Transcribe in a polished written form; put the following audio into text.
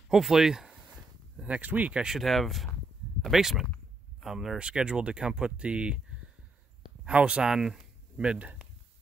Hopefully next week I should have a basement. They're scheduled to come put the house on mid.